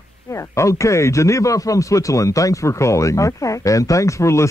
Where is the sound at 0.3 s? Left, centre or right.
Left.